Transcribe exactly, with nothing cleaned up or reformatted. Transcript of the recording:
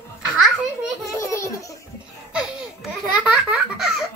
아니.